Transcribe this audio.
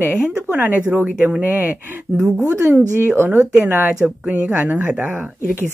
핸드폰 안에 들어오기 때문에 누구든지 어느 때나 접근이 가능하다. 이렇게.